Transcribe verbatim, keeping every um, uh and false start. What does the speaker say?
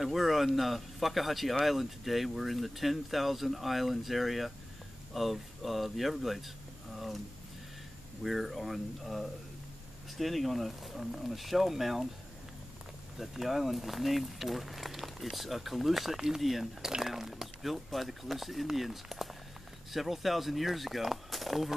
We're on uh, Fakahatchee Island today. We're in the ten thousand Islands area of uh, the Everglades. Um, we're on uh, standing on a, on, on a shell mound that the island is named for. It's a Calusa Indian mound. It was built by the Calusa Indians several thousand years ago over